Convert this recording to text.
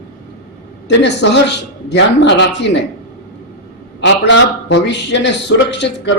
તેને સહર્ષ ધ્યાનમાં રાખીને આપણા ભવિષ્યને સુરક્ષિત કરવા.